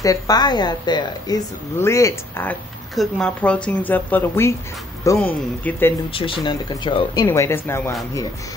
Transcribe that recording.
That fire out there is lit. I cook my proteins up for the week. Boom, get that nutrition under control. Anyway, that's not why I'm here.